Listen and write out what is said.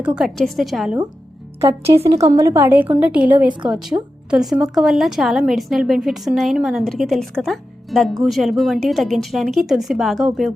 Cut చేస్తే చాలు. Cut చేసిన కొమ్మలు పాడేయకుండా టీలో వేసుకోవచ్చు. తులసి మొక్క వల్ల చాలా మెడిసినల్ బెనిఫిట్స్ ఉన్నాయని మనందరికీ తెలుసు కదా. దగ్గు, జలుబు వంటివి తగ్గించడానికి తులసి బాగా ఉపయోగపడుతుంది.